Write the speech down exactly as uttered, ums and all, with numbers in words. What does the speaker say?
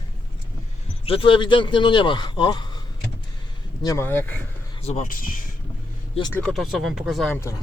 Że tu ewidentnie no nie ma. O, nie ma jak zobaczyć. Jest tylko to, co Wam pokazałem teraz.